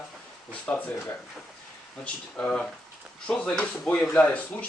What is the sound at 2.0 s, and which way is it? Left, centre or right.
Speech, left.